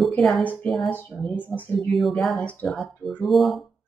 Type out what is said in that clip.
Bloquer la respiration. L'essentiel du yoga restera toujours.